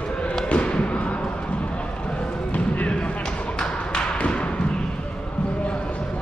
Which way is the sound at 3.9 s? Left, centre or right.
Left.